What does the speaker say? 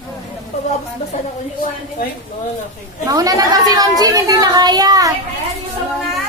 Pababasbasan ako niyo. Mauna na daw si Ma'am Jean, hindi na kaya.